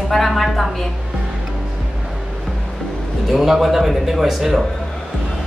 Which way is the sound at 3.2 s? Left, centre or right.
Centre.